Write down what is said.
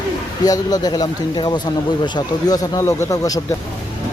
পিঁয়াজগুলা দেখাইলাম 3 টাকা 95 পয়সা। তো ভিউয়ার্স, আপনারা লগে থাকবা সব।